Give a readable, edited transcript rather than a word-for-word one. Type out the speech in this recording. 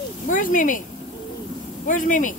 Where's Mimi? Where's Mimi?